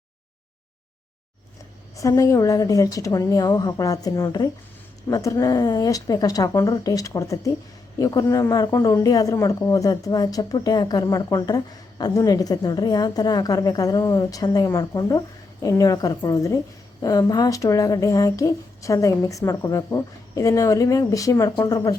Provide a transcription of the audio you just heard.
ಸಣ್ಣಗೆ ಉಳ್ಳಾಗಡ್ಡಿ ಹೆರ್ಚಿಟ್ಕೊಂಡಿನಿ, ಅವು ಹಾಕೊಳತ್ತೀನಿ ನೋಡ್ರಿ. ಮತ್ತು ಎಷ್ಟು ಬೇಕಷ್ಟು ಹಾಕೊಂಡ್ರು ಟೇಸ್ಟ್ ಕೊಡ್ತೈತಿ. ಇವಕ್ಕನ್ನ ಮಾಡ್ಕೊಂಡು ಉಂಡೆ ಆದರೂ ಮಾಡ್ಕೋಬೋದು ಅಥವಾ ಚಪ್ಪಟೆ ಆಕಾರ ಮಾಡ್ಕೊಂಡ್ರೆ ಅದು ನಡಿತೈತೆ ನೋಡ್ರಿ. ಯಾವ ಥರ ಆಕಾರ ಬೇಕಾದರೂ ಚೆಂದಾಗಿ ಮಾಡಿಕೊಂಡು ಎಣ್ಣೆ ಒಳಗೆ ಕರ್ಕೊಳ್ಳೋದು ರೀ. ಭಾಳಷ್ಟು ಉಳ್ಳಾಗಡ್ಡಿ ಹಾಕಿ ಚೆಂದಾಗಿ ಮಿಕ್ಸ್ ಮಾಡ್ಕೋಬೇಕು. ಇದನ್ನು ಒಲೆ ಮ್ಯಾಗ ಬಿಸಿ ಮಾಡ್ಕೊಂಡ್ರು.